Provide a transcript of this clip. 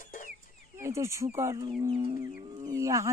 এই তো শুকর।